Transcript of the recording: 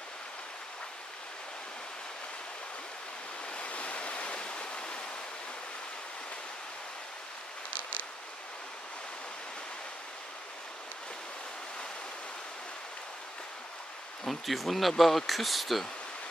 Und die wunderbare Küste.